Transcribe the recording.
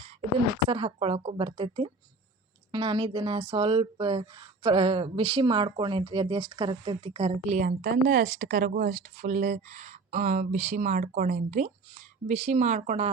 ಇದು ಮಿಕ್ಸರ್ ಹಾಕ್ಕೊಳಕ್ಕೂ ಬರ್ತೈತಿ. ನಾನು ಇದನ್ನು ಸ್ವಲ್ಪ ಬಿಸಿ ಮಾಡ್ಕೊಂಡೇನಿ ರೀ. ಅದು ಎಷ್ಟು ಕರಗ್ತೈತಿ ಕರಗಲಿ ಅಂತಂದು ಅಷ್ಟು ಕರಗುವಷ್ಟು ಫುಲ್ ಬಿಸಿ ಮಾಡ್ಕೊಂಡೇನಿ ರೀ. ಬಿಸಿ ಮಾಡ್ಕೊಂಡು.